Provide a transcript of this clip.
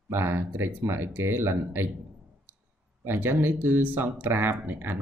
បាទ y ស្មើអីគេ ln x។ បាទអញ្ចឹងនេះគឺសង្ក្រាបនៃអ